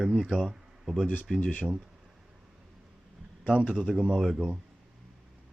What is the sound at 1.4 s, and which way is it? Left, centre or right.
Speech, left.